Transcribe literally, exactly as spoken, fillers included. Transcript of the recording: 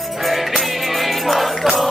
Venimos.